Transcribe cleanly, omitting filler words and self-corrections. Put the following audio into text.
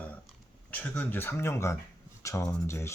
최근 이제 3년간